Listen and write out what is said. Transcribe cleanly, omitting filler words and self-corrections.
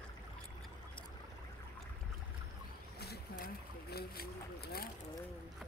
Okay, so it goes a little bit that way.